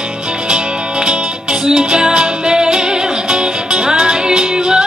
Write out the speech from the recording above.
つかめ愛を。